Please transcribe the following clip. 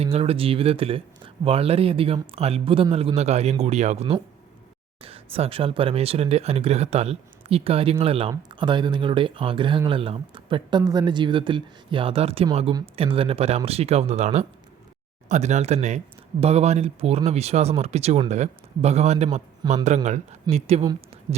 നിങ്ങളുടെ ജീവിതത്തിൽ വളരെയധികം അത്ഭുതം നൽകുന്ന കാര്യം കൂടിയാകുന്നു. സാക്ഷാൽ പരമേശ്വരന്റെ അനുഗ്രഹത്താൽ ഈ കാര്യങ്ങളെല്ലാം, അതായത് നിങ്ങളുടെ ആഗ്രഹങ്ങളെല്ലാം പെട്ടെന്ന് തന്നെ ജീവിതത്തിൽ യാഥാർത്ഥ്യമാകും എന്ന് തന്നെ പരാമർശിക്കാവുന്നതാണ്. അതിനാൽ തന്നെ ഭഗവാനിൽ പൂർണ്ണ വിശ്വാസമർപ്പിച്ചുകൊണ്ട് ഭഗവാന്റെ മന്ത്രങ്ങൾ നിത്യവും.